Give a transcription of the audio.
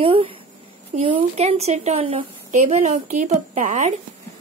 You can sit on a table or keep a pad.